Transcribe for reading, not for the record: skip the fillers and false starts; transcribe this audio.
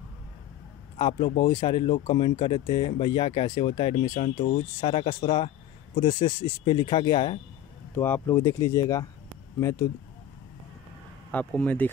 आप लोग बहुत सारे लोग कमेंट कर रहे थे भैया कैसे होता है एडमिशन, तो सारा का सारा प्रोसेस इस पर लिखा गया है, तो आप लोग देख लीजिएगा। मैं तो आपको मैं दिखा।